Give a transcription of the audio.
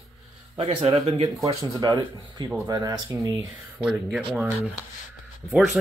Like I said, I've been getting questions about it. People have been asking me where they can get one. Unfortunately,